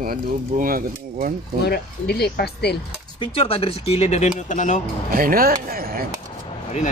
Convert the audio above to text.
Adobo nga katong kuan. Mura, dili pastel. Picture ta diri sa kilid na din tanan no. Ay na. Ari na.